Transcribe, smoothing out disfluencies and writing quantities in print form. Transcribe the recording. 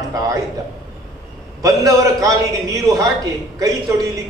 ಮಾಡ್ತಾ ಇದ್ದ. ಬಂದವರ ಕಾಲಿಗೆ ನೀರು ಹಾಕಿ ಕೈ ತೊಳೆಯಲಿಕ್ಕೆ.